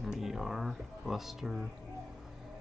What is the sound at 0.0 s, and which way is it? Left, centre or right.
Speech, centre.